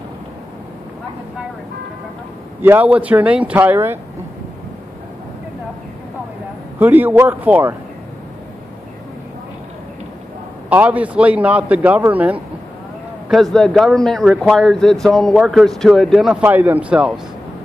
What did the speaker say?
I'm the tyrant, remember? Yeah, what's your name, tyrant? Good enough. You can call me that. Who do you work for? Obviously not the government, because the government requires its own workers to identify themselves.